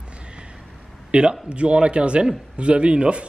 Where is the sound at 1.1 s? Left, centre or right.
Right.